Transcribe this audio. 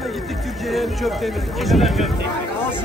Gittik Türkiye'ye köfte yemedik.